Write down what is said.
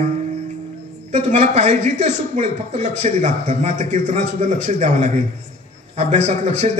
तर तुम्हाला पाहिजे ते सुख मिळेल, फक्त लक्ष दिलात तर. मग आता कीर्तनात सुद्धा लक्षच द्यावं लागेल, अभ्यासात लक्षच.